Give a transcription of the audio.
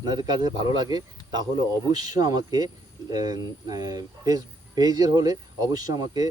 আপনাদের কাছে ভালো লাগে তাহলে অবশ্যই আমাকে পেজের হলে অবশ্যই আমাকে।